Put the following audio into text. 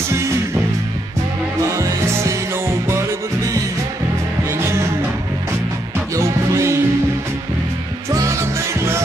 See, I ain't seen nobody but me and you, you're clean. Trying to make love.